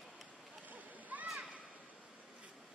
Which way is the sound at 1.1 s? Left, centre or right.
Right.